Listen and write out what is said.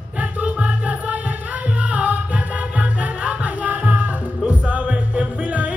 Que tu macho soy el gallo que te canta en la mañana. Tú sabes que en fila.